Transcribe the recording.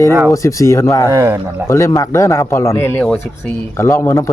เลโอ 14 เพิ่นว่า เออ นั่นล่ะ เพิ่นเลยมักเด้อนะครับพ่อหลอน เลโอ 14 ก็ลองเบิ่งนำเพิ